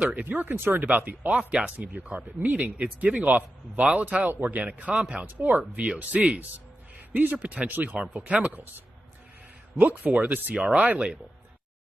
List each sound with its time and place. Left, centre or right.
0.0 s speech: right
0.4 s speech: right
9.8 s speech: right
10.5 s speech: centre